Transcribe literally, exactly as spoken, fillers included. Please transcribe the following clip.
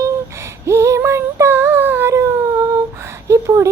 ఏమంటారు ఇప్పుడు?